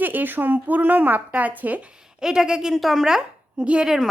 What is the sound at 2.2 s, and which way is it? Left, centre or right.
Speech, centre.